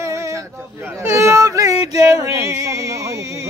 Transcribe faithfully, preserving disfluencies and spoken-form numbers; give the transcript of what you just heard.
Lovely Derry.